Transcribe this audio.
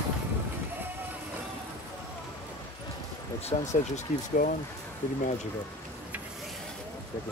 That sunset just keeps going. Pretty magical.